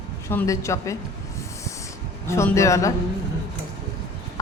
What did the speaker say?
সন্ধ্যের চপে, সন্ধ্যেবেলা।